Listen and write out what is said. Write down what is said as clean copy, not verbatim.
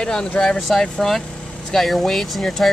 On the driver's side front, it's got your weights and your tire.